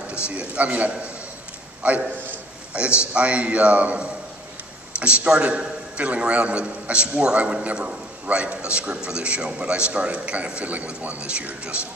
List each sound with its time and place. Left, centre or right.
0.3 s a man's voice: right